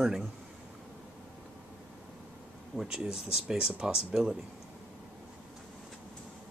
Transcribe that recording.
Learning, which is the space of possibility.